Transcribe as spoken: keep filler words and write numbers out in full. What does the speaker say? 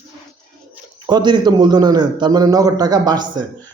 অতিরিক্ত মূলধন আনে, তার মানে নগদ টাকা বাড়ছে।